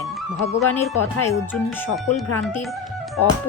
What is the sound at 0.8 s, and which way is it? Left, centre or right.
Speech, centre.